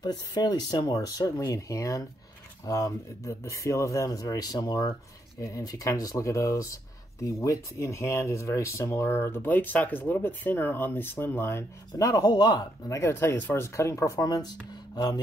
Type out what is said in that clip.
But it's fairly similar, certainly in hand. The feel of them is very similar. And if you kind of just look at those, the width in hand is very similar. The blade stock is a little bit thinner on the Slimline, but not a whole lot. And I got to tell you, as far as cutting performance, the